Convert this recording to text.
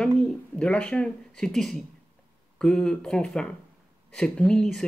Amis de la chaîne, c'est ici que prend fin cette mini-série.